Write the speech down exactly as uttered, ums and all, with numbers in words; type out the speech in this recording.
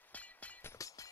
(no speech)